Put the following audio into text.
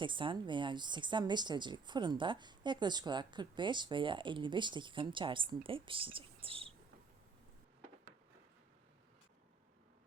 180 veya 185 derecelik fırında yaklaşık olarak 45 veya 55 dakikanın içerisinde pişecektir.